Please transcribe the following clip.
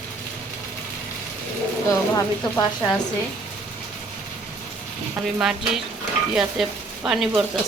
তো ভাবি তো পাশে আছে, আমি মাটির ইয়াতে পানি ভরতেছি।